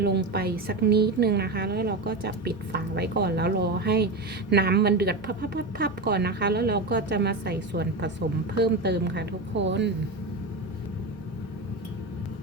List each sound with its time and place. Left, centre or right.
0.0 s a woman's voice: right